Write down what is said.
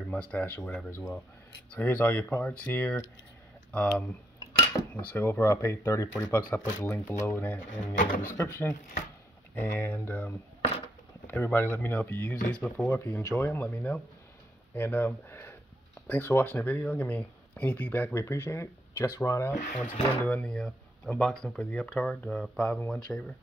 Mustache or whatever as well. So here's all your parts here. Let's say overall I paid 30, 40 bucks. I put the link below in the description. And everybody, let me know if you use these before. If you enjoy them, let me know. And thanks for watching the video. Give me any feedback, we appreciate it. Just Ron out once again doing the unboxing for the Uptard 5-in-1 shaver.